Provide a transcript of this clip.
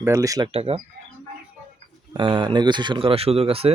42 লাখ টাকা। নেগোসিয়েশন করার সুযোগ আছে।